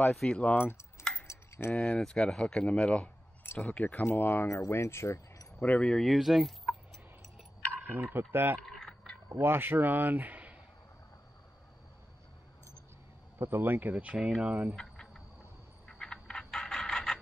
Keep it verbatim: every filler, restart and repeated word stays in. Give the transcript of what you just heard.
Five feet long, and it's got a hook in the middle to hook your come along or winch or whatever you're using. So I'm gonna put that washer on, put the link of the chain on.